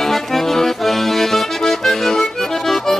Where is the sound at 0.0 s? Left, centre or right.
Centre.